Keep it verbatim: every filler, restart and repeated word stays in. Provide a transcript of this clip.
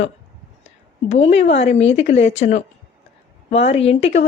భూమి వారి మీదికి లేచెను. వారి ఇంటికి.